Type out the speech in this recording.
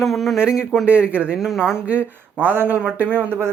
இன்னும் நெருங்கி கொண்டே இருக்கிறது. இன்னும் 4 மாதங்கள் மட்டுமே வந்து.